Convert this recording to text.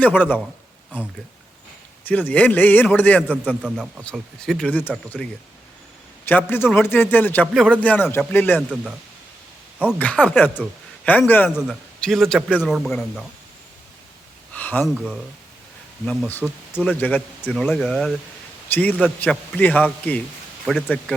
ಹೊಡೆದವ ಅವನಿಗೆ ಚೀಲದ. ಏನು ಲೇ, ಏನು ಹೊಡೆದೆ ಅಂತಂತಂತಂದ. ಸ್ವಲ್ಪ ಸಿಟ್ಟು ಇಳಿದಿತ್ತು ಅಷ್ಟೊತ್ತಿಗೆ. ಚಪ್ಪಲಿ ತೊಗೊಂಡು ಹೊಡಿತೀನಿ ಅಂತ ಹೇಳಿ ಚಪ್ಪಲಿ ಹೊಡೆದ್ದೆ ನಾನು, ಚಪ್ಪಲಿ ಇಲ್ಲೇ ಅಂತಂದ. ಅವ್ನು ಗಾಬರಿ ಆಯ್ತು. ಹೆಂಗೆ ಅಂತಂದ. ಚೀಲ ಚಪ್ಪಲಿ ಅದು ನೋಡಿ ಮಗನ ಅಂದ. ಹಂಗೆ ನಮ್ಮ ಸುತ್ತಲ ಜಗತ್ತಿನೊಳಗೆ ಚೀಲದ ಚಪ್ಪಲಿ ಹಾಕಿ ಹೊಡಿತಕ್ಕ.